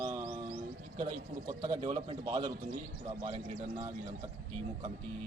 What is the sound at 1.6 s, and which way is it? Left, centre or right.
A man's voice, right.